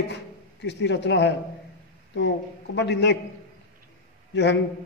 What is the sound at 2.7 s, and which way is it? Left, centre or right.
Speech, left.